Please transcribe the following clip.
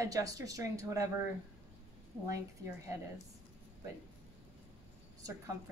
Adjust your string to whatever length your head is, but circumference.